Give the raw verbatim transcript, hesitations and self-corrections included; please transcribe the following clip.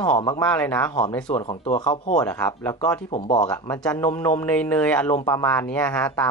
หอมมากๆเลยนะ หอมในส่วนของตัวข้าวโพดอะครับ แล้วก็ที่ผมบอกอะมันจะนมนมเนยเนยอารมณ์ประมาณนี้ฮะตาม